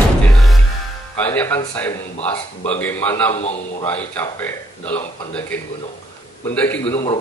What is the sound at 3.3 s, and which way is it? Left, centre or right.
Speech, centre.